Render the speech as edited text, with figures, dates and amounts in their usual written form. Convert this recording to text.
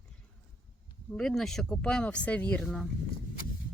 Видно, що копаємо все вірно.